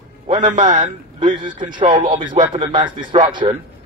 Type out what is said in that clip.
When a man loses control of his weapon of mass destruction,